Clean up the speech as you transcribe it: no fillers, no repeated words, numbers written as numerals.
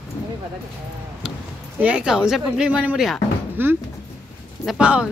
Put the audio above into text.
Ya ikaw, unsay problema nimo diha? Hmm? Napao.